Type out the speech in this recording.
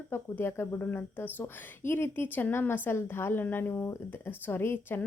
ಕುದಿಯಾಕ ಬಿಡೋಣಂತ. So ಈ ರೀತಿ ಚೆನ್ನ ಮಸಾಲೆ ದಾಲನ್ನು ನೀವು, ಸಾರಿ, ಚೆನ್ನ.